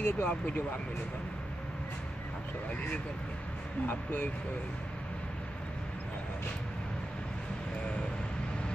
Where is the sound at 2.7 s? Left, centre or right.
Left.